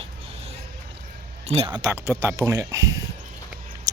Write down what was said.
เนี่ยตัดพวกนี้